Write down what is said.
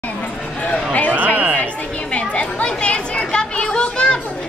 I always try to match the humans. And look, there's your guppy who woke up.